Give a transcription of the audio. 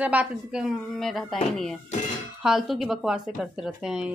बात में रहता ही नहीं है, फालतू की बकवासें करते रहते हैं।